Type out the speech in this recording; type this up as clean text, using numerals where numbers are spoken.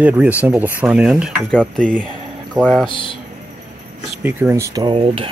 Did reassemble the front end. We've got the glass speaker installed.